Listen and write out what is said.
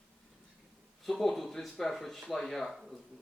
В суботу, 31 числа, я.